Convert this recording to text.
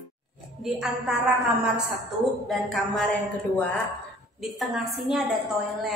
Di antara kamar satu dan kamar yang kedua, di tengah sini ada toilet.